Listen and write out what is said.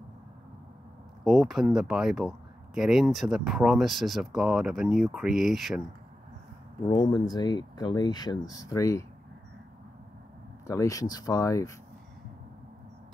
Open the Bible. Get into the promises of God of a new creation. Romans 8, Galatians 3, Galatians 5.